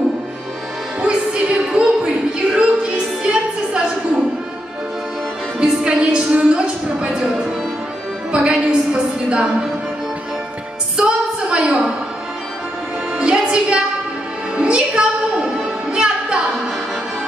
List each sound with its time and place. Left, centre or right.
1.0 s music: centre
5.6 s music: centre
11.0 s a sound: right
13.2 s music: centre